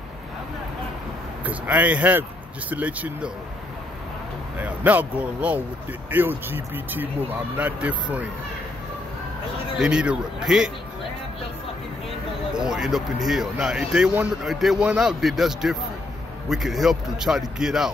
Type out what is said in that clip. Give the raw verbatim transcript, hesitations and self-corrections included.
Because I ain't happy, just to let you know. I am not going along with the L G B T movement. I'm not their friend. They need to repent or end up in hell. Now, if they want, if they want out, then that's different. We can help them try to get out.